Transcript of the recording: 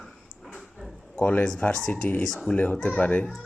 College, varsity, স্কুলে হতে পারে।